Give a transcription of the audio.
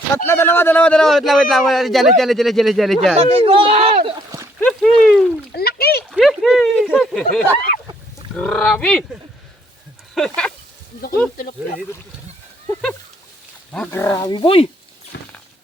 Tatlo, dalawa, dalawa, dalawa. Wait lang, wait lang. Wait lang. Diyan, diyan, diyan, diyan, diyan, diyan. Laki! Grabe! Laki ng tilapia. Ah, grabe boy!